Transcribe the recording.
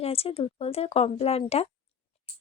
গেছে, দুধ বলতে কমপ্ল্যানটা।